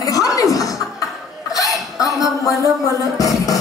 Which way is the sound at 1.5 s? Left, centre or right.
Left.